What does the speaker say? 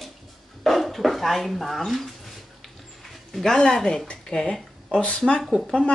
I tutaj mam galaretkę o smaku pomarańczowym.